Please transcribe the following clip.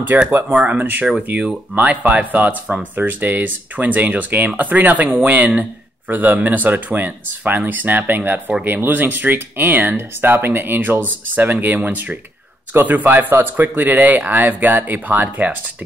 Derek Wetmore. I'm going to share with you my 5 thoughts from Thursday's Twins-Angels game. A 3-0 win for the Minnesota Twins, finally snapping that 4-game losing streak and stopping the Angels' 7-game win streak. Let's go through 5 thoughts quickly today. I've got a podcast to